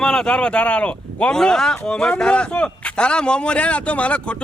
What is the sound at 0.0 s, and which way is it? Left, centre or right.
A man's voice, centre.